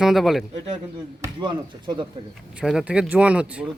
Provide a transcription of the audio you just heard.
সম্বন্ধে বলেন। এটা কিন্তু জুয়ান হচ্ছে 6 দাঁত থেকে। 6 দাঁত থেকে জোয়ান হচ্ছে। গরু।